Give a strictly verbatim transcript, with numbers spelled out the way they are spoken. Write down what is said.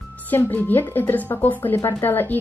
Всем привет! Это распаковка для портала.